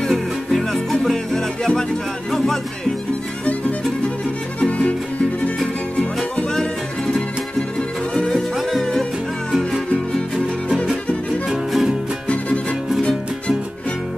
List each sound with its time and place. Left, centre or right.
0.1 s music: centre
4.6 s music: left
6.3 s music: centre
8.5 s music: centre
11.4 s music: centre